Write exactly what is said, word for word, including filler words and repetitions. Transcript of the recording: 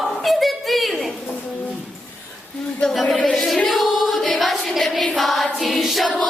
І дитини. Добрий вечір, люди, вашій теплій хаті, щоб